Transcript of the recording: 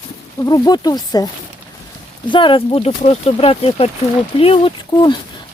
В роботу все. Зараз буду просто брати харчову плівочку.